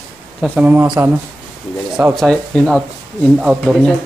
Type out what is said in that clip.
Sasama mga sa ano? Sa outside, in outdoor niya.